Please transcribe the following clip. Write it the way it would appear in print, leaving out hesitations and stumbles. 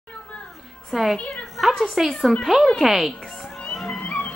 Say, I just ate some pancakes.